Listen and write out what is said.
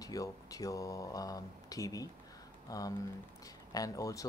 to your TV, and also.